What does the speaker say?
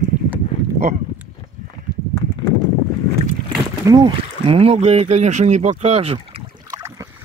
О. Ну, многое, конечно, не покажем.